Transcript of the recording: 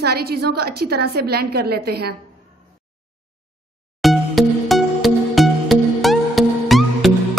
सारी चीज़ों को अच्छी तरह से ब्लेंड कर लेते हैं।